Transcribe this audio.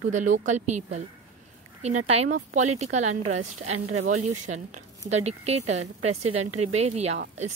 To the local people. In a time of political unrest and revolution, the dictator, President Riberia, is